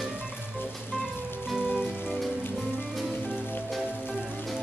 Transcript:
(no speech)